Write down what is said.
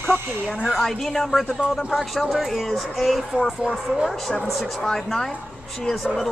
Cookie, and her ID number at the Baldwin Park Shelter is A4447659. She is a little